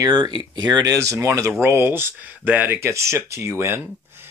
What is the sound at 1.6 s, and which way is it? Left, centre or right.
Speech, right.